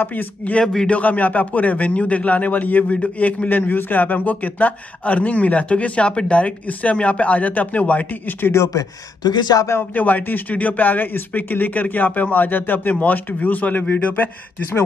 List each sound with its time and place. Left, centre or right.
0.0 s speech: left
0.8 s a man's voice: left
3.4 s a man's voice: left
8.1 s speech: left
9.9 s speech: left